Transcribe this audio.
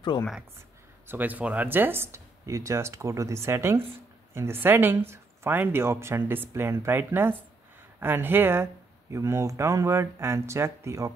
Pro Max. So guys, for adjust, you just go to the settings. In the settings, find the option display and brightness, and here you move downward and check the